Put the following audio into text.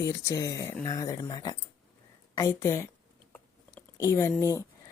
తీర్చే నాదనమాట. అయితే ఇవన్నీ.